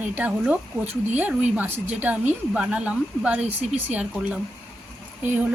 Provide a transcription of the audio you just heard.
এটা হলো কচু দিয়ে রুই মাছ, যেটা আমি বানালাম বা রেসিপি শেয়ার করলাম। এই হলো।